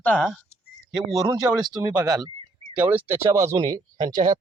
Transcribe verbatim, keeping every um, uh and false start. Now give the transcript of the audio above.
आता हे वरून ज्यावेळेस तुम्ही बघाल त्यावेळेस त्याच्या बाजूने ह्यांच्या ह्या.